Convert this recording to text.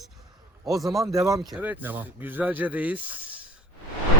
O zaman devam ki. Evet. Devam. Güzelce'deyiz.